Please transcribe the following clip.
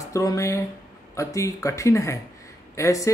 शास्त्रों में अति कठिन है, ऐसे।